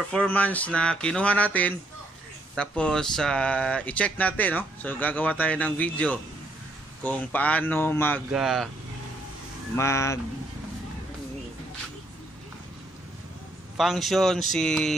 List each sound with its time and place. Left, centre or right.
0.1 s speech: centre
9.8 s speech: centre
13.7 s speech: centre